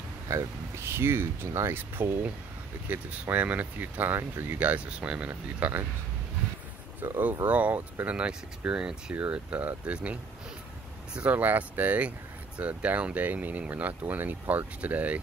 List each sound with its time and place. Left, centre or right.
0.3 s speech: right
4.6 s speech: centre
5.3 s speech: right
7.0 s speech: right
11.1 s speech: centre